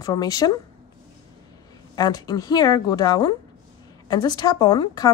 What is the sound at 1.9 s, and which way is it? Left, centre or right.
Speech, centre.